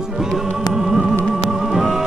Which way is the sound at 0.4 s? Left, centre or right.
Centre.